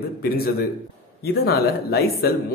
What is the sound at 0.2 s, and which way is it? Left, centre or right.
Speech, left.